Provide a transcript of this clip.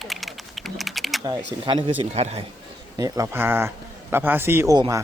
ใช่สินค้านี่คือสินค้าไทย นี่เราพา CEO มา